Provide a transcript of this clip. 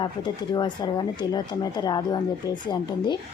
కాకపోతే తిరిగి వస్తారు కానీ తిలోత్తమ అయితే రాదు అని చెప్పేసి అంటుంది.